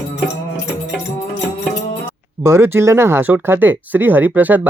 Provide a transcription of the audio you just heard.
ભરૂચ જિલ્લાના હાંસોટ ખાતે શ્રી હરિપ્રસાદ.